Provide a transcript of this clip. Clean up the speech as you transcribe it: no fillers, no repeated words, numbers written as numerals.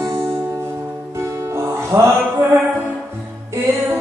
A harbor in.